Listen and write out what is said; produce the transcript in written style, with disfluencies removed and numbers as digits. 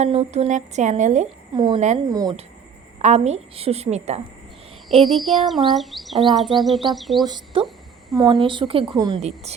নতুন এক চ্যানেলে মন অ্যান্ড মুড। আমি সুস্মিতা। এদিকে আমার রাজা বেটা পোস্ত মনে সুখে ঘুম দিচ্ছে।